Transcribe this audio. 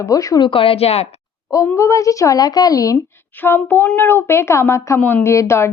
শুরু করা যাক। অম্বুবাচী চলাকালীন সম্পূর্ণরূপে কামাখ্যা মন্দিরের দরজা।